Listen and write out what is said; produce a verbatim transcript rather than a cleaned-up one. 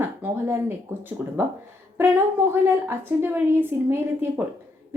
മോഹൻലാലിന്റെ കൊച്ചു കുടുംബം. പ്രണവ് മോഹൻലാൽ അച്ഛന്റെ വഴിയെ സിനിമയിലെത്തിയപ്പോൾ.